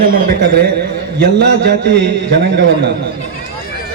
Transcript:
ಮಾಡಬೇಕಾದ್ರೆ ಎಲ್ಲಾ ಜಾತಿ ಜನಾಂಗವನ್ನ.